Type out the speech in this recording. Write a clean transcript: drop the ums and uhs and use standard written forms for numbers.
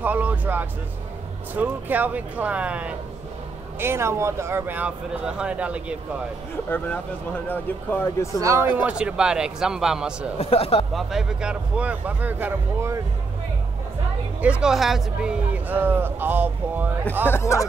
Polo Droxes, 2 Calvin Klein, and I want the Urban Outfitters $100 gift card. Urban Outfitters $100 gift card. Get some. I don't even want you to buy that because I'm gonna buy myself. My favorite kind of porn. It's gonna have to be all porn. All porn.